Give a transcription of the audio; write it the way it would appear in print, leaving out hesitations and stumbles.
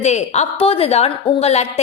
அப்போதுதான் உங்கள் அட்டை.